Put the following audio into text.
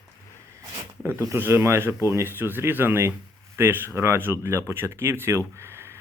Ну, тут уже майже повністю зрізаний. Теж раджу для початківців.